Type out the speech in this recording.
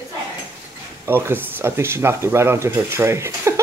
Oh, because I think she knocked it right onto her tray.